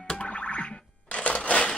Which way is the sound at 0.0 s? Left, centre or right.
Left.